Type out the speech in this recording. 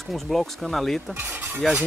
Com os blocos canaleta e a gente